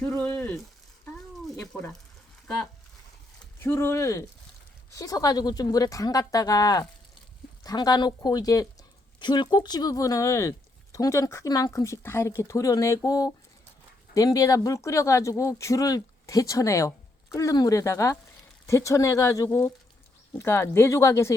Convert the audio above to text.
귤을 아우 예뻐라. 그러니까 귤을 씻어가지고 좀 물에 담갔다가 담가놓고 이제 귤 꼭지 부분을 동전 크기만큼씩 다 이렇게 도려내고 냄비에다 물 끓여가지고 귤을 데쳐내요. 끓는 물에다가 데쳐내가지고 그러니까 네 조각에서.